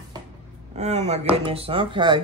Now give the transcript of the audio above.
Oh my goodness. Okay.